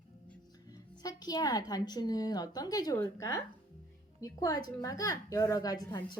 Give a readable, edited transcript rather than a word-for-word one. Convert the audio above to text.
사키야, 단추는 어떤 게 좋을까? 미코 아줌마가 여러 가지 단추.